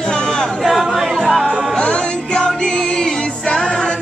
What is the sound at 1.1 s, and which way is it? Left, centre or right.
Music, centre.